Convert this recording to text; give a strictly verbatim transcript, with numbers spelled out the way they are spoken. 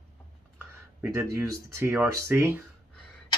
We did use the T R C.